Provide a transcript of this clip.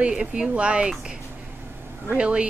If you like really